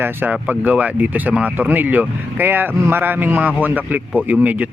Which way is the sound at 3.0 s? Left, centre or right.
Right.